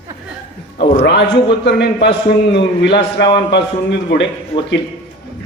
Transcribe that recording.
अहो, राजू गोतरणेंपासून विलासरावांपासून निरगुडे वकील.